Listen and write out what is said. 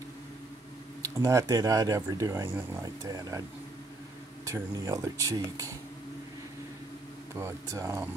Not that I'd ever do anything like that. I'd turn the other cheek. But